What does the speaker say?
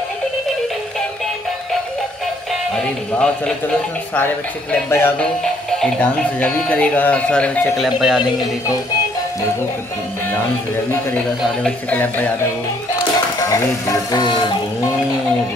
अरे वाह, चलो चलो चलो सारे बच्चे क्लैप बजा दो। ये डांस जब ही करेगा, सारे बच्चे क्लैप बजा देंगे। देखो देखो डांस जब ही करेगा, सारे बच्चे क्लैप बजा दो। अरे देखो।